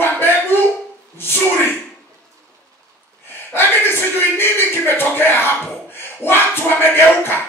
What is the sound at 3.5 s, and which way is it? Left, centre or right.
Speech, left.